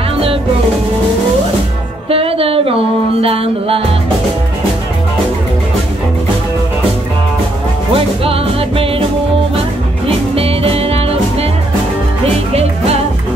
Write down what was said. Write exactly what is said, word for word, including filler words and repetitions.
Down the road, further on down the line. When God made a woman, he made it out of man. He gave her.